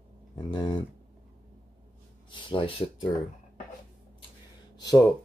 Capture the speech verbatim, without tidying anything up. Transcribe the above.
And then slice it through. So.